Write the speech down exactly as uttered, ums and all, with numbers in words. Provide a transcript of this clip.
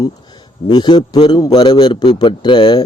மிக பெரும் வரவேற்பை பெற்ற.